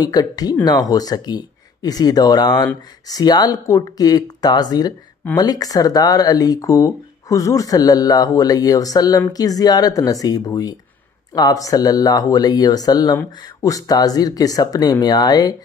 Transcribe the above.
इकट्ठी न हो सकी। इसी दौरान सियालकोट के एक ताजिर मलिक सरदार अली को हुजूर सल्लल्लाहु अलैहि वसल्लम की ज़ियारत नसीब हुई। आप सल्लल्लाहु अलैहि वसल्लम उस ताजिर के सपने में आए।